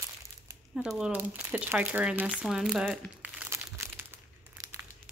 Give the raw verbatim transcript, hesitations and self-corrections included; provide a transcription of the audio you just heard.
Got a little hitchhiker in this one, but.